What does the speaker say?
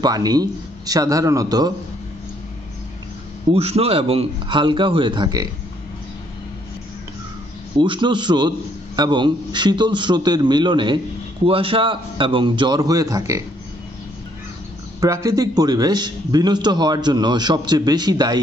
পানি সাধারণত উষ্ণ এবং হালকা হয়ে থাকে। উষ্ণ স্রোত এবং শীতল স্রোতের মিলনে কুয়াশা এবং ঝড় হয়ে থাকে। প্রাকৃতিক পরিবেশ বিনষ্ট হওয়ার জন্য সবচেয়ে বেশি দায়ী।